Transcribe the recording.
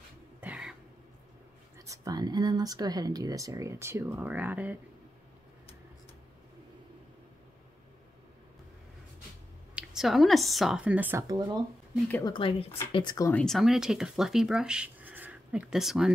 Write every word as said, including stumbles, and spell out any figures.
There. That's fun. And then let's go ahead and do this area too while we're at it. So I wanna soften this up a little, make it look like it's, it's glowing. So I'm gonna take a fluffy brush like this one.